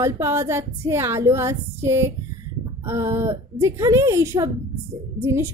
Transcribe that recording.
পাওয়া যাচ্ছে, আলো আসছে, যেখানে এইসব জিনিস।